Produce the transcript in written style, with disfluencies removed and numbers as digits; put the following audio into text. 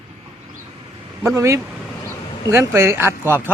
มันบ่มีเงินไปอัดกรอบท